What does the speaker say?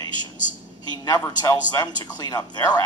Nations. He never tells them to clean up their